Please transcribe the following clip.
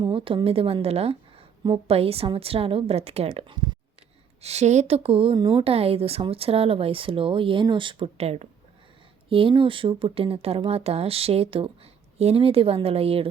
930 సంవత్సరాలు బ్రతికాడు. షేతుకు 105 సంవత్సరాల వయసులో ఏనోషు పుట్టాడు. ఏనోషు పుట్టిన తర్వాత షేతు 807.